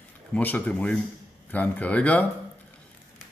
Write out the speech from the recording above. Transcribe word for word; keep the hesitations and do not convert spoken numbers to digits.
כמו שאתם רואים כאן כרגע.